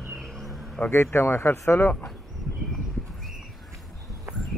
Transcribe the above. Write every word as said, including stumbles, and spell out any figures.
Ok, te vamos a dejar solo.